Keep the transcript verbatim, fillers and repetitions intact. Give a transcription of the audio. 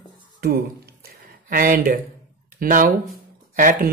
two. And now at